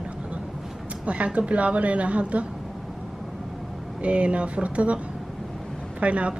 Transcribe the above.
Waxaan ka bilaabanaynaa hadda furtada pineapple.